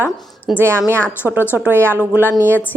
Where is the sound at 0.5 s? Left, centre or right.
Right.